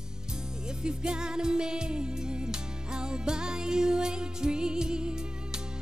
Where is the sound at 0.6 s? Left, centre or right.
Centre.